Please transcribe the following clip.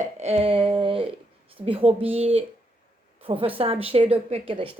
İşte bir hobiyi profesyonel bir şeye dökmek ya da işte.